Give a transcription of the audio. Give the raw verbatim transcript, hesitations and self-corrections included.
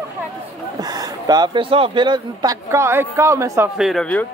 Tá, pessoal, a feira tá calma, é calma essa feira, viu?